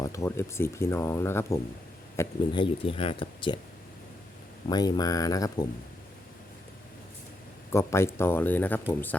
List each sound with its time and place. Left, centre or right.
0.0 s speech: centre
4.7 s speech: centre
7.7 s speech: centre